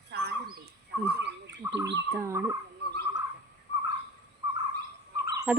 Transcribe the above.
അപ്പോൾ ഇതാണ്. അത്.